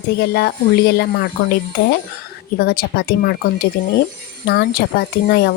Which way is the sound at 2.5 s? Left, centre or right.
Left.